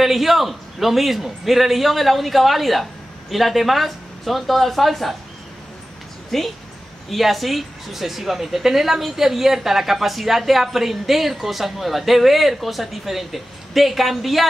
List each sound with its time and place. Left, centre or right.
0.0 s a woman's voice: centre
6.3 s a woman's voice: centre